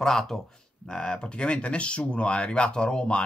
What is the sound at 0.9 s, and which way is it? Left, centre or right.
Speech, left.